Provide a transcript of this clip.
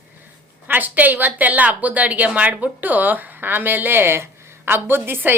ಅಷ್ಟೇ. ಇವತ್ತೆಲ್ಲ ಹಬ್ಬದ ಅಡುಗೆ ಮಾಡಿಬಿಟ್ಟು ಆಮೇಲೆ ಹಬ್ಬದ ದಿವಸ.